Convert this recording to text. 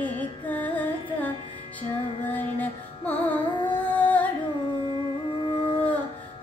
ಕಥಾ ಶ್ರವಣ ಮಾಡು.